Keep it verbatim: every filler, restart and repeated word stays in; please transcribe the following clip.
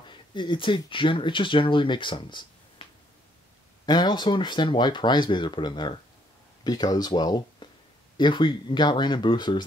It's a gen- it just generally makes sense. And I also understand why prize bays are put in there. Because, well, if we got random boosters,